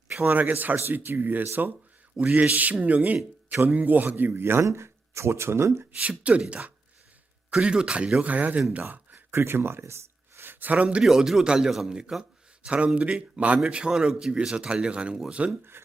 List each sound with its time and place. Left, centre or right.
0.2 s speech: right
4.6 s speech: right
6.0 s speech: right
8.8 s a sound: right
9.3 s speech: right
10.5 s speech: right
11.0 s speech: centre
13.9 s speech: centre